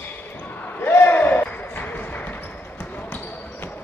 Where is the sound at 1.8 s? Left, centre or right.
Left.